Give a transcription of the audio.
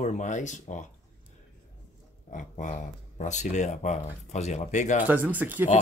Normais, ó. Pra acelerar, pra fazer ela pegar. Tu tá dizendo que isso aqui é feito